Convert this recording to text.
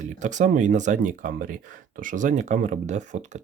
Так само і на задній камері, то що задня камера буде фоткати.